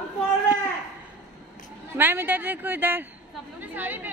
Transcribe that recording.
Ma'am इधर देखो, इधर।